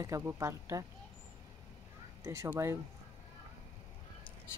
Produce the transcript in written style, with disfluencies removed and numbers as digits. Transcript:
দেখাবো পার্কটা। তো সবাই।